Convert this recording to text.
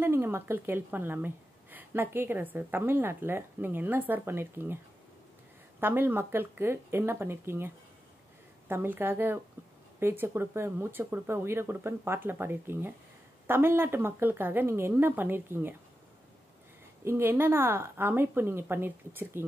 நீங்கள் மக்களுக்கு ஹெல்ப் பண்ணலாமே. நான் கேட்குறேன் சார், தமிழ்நாட்டில் நீங்கள் என்ன சார் பண்ணியிருக்கீங்க? தமிழ் மக்களுக்கு என்ன பண்ணியிருக்கீங்க? தமிழுக்காக பேச்சை கொடுப்பேன், மூச்சை கொடுப்பேன், உயிரை கொடுப்பேன்னு பாட்டில் பாடியிருக்கீங்க. தமிழ்நாட்டு மக்களுக்காக நீங்கள் என்ன பண்ணியிருக்கீங்க? இங்கே என்னென்ன அமைப்பு நீங்கள் பண்ணி வச்சுருக்கீங்க?